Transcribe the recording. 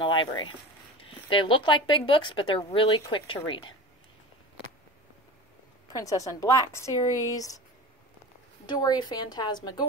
The library. They look like big books, but they're really quick to read. Princess in Black series, Dory Phantasmagoria.